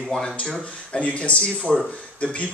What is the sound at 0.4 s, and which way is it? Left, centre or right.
Speech, left.